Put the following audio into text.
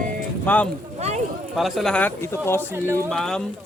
Ma'am, para sa lahat, ito po si Ma'am.